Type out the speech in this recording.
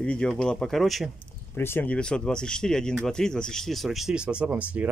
Видео было покороче. +7 924 123 24 44 с WhatsApp, с Telegram.